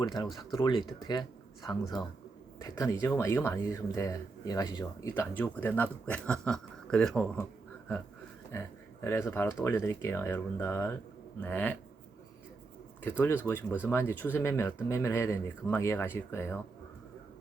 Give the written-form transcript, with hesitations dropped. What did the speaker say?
달고 싹 들어 올릴 때 어떻게? 상승. 패턴 이거만 안 잊으시면 돼. 이해가시죠? 이것도 안 지우고 그대로 놔둘 거야. 그대로. 예, 그래서 바로 또 올려드릴게요, 여러분들. 네. 이렇게 돌려서 보시면 무슨 말인지 추세 매매 어떤 매매를 해야 되는지 금방 이해가실 거예요.